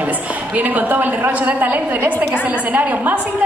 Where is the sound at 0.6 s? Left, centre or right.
Right.